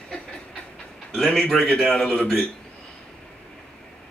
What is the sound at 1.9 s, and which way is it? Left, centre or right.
Speech, centre.